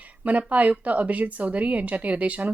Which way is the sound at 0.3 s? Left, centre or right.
Right.